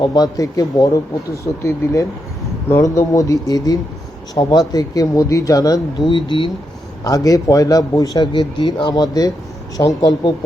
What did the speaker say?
সভা থেকে বড় প্রতিশ্রুতি দিলেন নরেন্দ্র মোদী। এদিন সভা থেকে মোদী জানান, 2 দিন আগে পয়লা বৈশাখের দিন আমাদের সংকল্প।